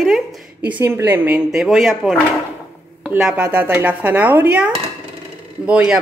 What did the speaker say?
Y simplemente voy a poner la patata y la zanahoria, voy a